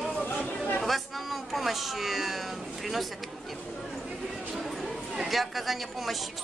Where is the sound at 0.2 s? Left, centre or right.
Left.